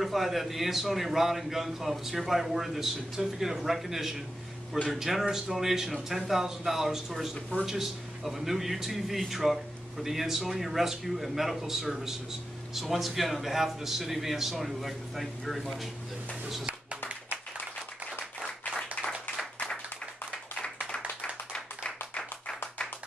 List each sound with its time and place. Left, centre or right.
0.0 s a man's voice: centre
21.8 s clapping: left